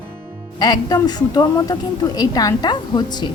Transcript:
একদম সুতোর মতো কিন্তু এই টানটা হচ্ছে।